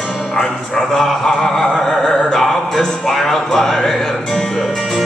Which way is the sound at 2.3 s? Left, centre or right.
Centre.